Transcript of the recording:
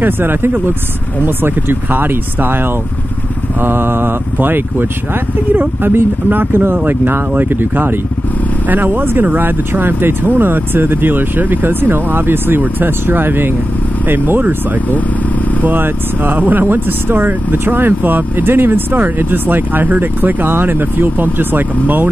Like I said, I think it looks almost like a Ducati style bike, which I, you know, I mean, I'm not gonna like not like a Ducati. And I was gonna ride the Triumph Daytona to the dealership because, you know, obviously we're test driving a motorcycle. But when I went to start the Triumph up, it didn't even start. It just like, I heard it click on and the fuel pump just like moaning.